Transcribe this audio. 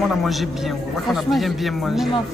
On a mangé bien, on voit qu'on a bien bien mangé.